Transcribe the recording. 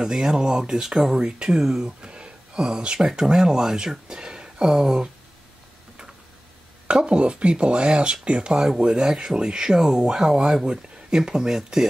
The Analog Discovery 2 spectrum analyzer. A couple of people asked if I would actually show how I would implement this.